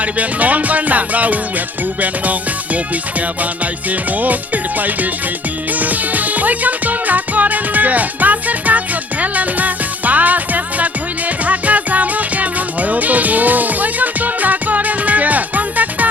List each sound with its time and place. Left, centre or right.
0.0 s music: right
9.2 s speech: right
11.4 s music: right